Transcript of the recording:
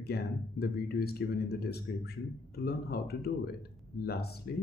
Again, the video is given in the description to learn how to do it. Lastly,